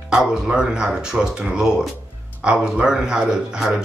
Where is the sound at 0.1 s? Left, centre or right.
Centre.